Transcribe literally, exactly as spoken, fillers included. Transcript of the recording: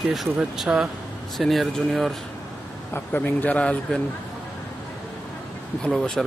শুভেচ্ছা, senior junior upcoming যারা আসবেন, ভালোবাসার।